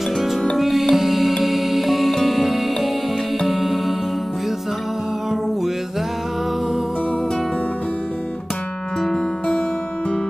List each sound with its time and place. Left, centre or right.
0.6 s music: centre
9.0 s music: centre